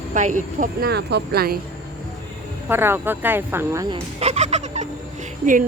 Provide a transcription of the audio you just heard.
ไปอีกพบหน้าพบไหล เพราะเราก็ใกล้ฝั่งแล้วไง ยืน